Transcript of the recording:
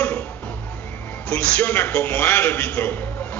Funciona como árbitro.